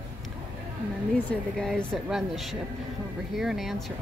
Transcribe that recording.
And then these are the guys that run the ship over here and answer